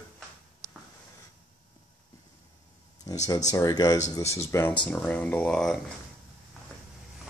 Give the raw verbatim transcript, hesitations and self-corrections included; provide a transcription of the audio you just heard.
I said, sorry guys if this is bouncing around a lot.